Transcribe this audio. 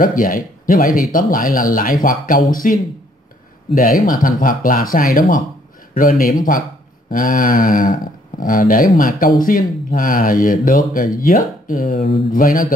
Rất dễ. Như vậy thì tóm lại là lại Phật cầu xin để mà thành Phật là sai, đúng không? Rồi niệm Phật để mà cầu xin là được vớt về nơi.